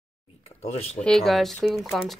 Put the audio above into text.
Those are slick Hey guys, Cleveland Clowns.